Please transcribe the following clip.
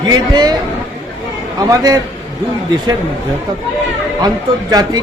গেদে আমাদের দুই দেশের মধ্যে, অর্থাৎ আন্তর্জাতিক।